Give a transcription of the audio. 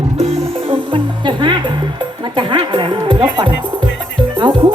มันจะหัก มันจะหักอะไร ยกก่อน เอาคู่